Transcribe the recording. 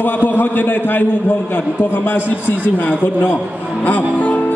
ວ່າພວກເຮົາຈະໄດ້ຖ່າຍຮູບຮ່ວມກັນ ພວກເຮົາມາ 14 15 ຄົນເນາະ. ອ້າວ.